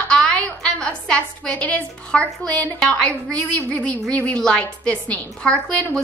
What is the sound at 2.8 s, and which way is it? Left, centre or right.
A woman's voice, centre.